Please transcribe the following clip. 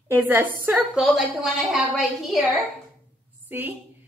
Is a circle like the one I have right here. See?